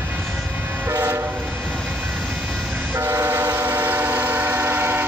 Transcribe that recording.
(no speech)